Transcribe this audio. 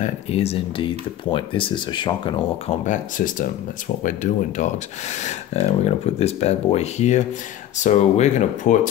That is indeed the point. This is a shock and awe combat system. That's what we're doing, dogs. And we're going to put this bad boy here. So we're going to put